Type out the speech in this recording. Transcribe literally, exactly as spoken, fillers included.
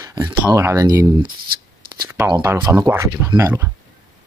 朋友啥的，你帮我把这个房子挂出去吧，卖了吧。